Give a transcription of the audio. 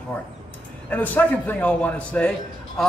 Heart. And the second thing I want to say,